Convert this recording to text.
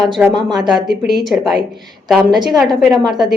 પાંજરામાં માદા દીપડી ઝડપાઈ. ગામ નજીક આંટાફેરા મારતા.